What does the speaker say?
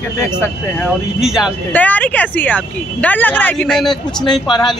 देख सकते हैं और ये भी जानते हैं। तैयारी कैसी है आपकी? डर लग रहा है कि नहीं? मैंने कुछ नहीं पढ़ा।